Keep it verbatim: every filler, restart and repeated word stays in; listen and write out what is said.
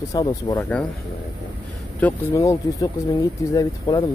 Savdosi bor ekan. To'qqiz ming olti yuz, to'qqiz ming yetti yuzlar bitib qoladi.